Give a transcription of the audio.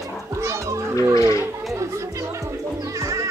Ye.